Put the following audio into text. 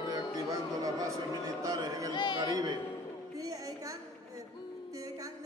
Reactivando las bases militares en el Caribe. Det er i gang.